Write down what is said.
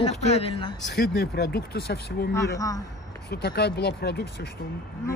Правильно. Східные продукты со всего мира. Ага. Что такая была продукция, что Ну,